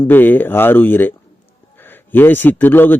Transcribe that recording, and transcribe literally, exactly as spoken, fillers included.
Anbe Aaruyire. AC Thiruloka.